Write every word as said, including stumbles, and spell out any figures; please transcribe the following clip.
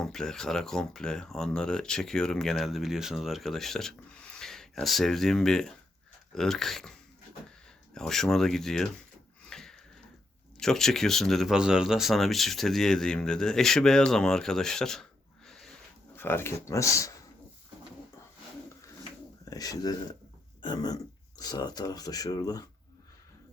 Komple, kara komple. Onları çekiyorum genelde biliyorsunuz arkadaşlar. Ya sevdiğim bir ırk. Ya hoşuma da gidiyor. Çok çekiyorsun dedi pazarda. Sana bir çift hediye edeyim dedi. Eşi beyaz ama arkadaşlar. Fark etmez. Eşi de hemen sağ tarafta şurada.